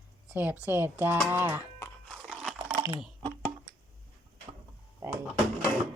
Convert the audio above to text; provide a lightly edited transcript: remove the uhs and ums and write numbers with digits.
แซ่บแซ่บจ้า นี่ ไป